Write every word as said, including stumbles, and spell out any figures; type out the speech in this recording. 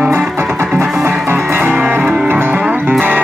(no speech)